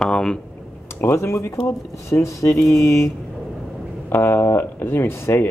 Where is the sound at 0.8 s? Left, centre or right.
Left.